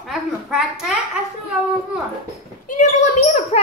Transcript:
I have a practice. I still got one more. You never let me have a practice.